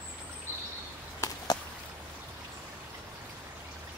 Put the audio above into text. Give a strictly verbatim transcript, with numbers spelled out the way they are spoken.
(no speech)